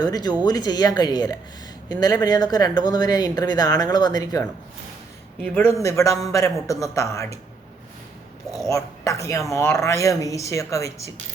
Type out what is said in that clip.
ഒരു ജോലി ചെയ്യാൻ കഴിയില്ല. ഇന്നലെ പിന്നെ ഞാനൊക്കെ 2-3 പേരെ ഞാൻ ഇന്റർവ്യൂ ചെയ്ത് ആണുങ്ങൾ വന്നിരിക്കുകയാണ്. ഇവിടുന്ന് ഇവിടം വരെ മുട്ടുന്ന താടി, കൊട്ടയ്ക്ക് മറയ മീശയൊക്കെ വെച്ച്.